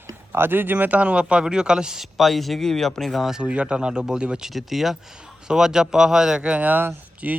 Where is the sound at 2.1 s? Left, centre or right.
Centre.